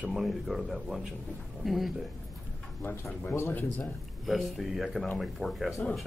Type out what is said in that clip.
Of money to go to that luncheon on Wednesday. Lunch on Wednesday? What luncheon's that? That's the economic forecast luncheon.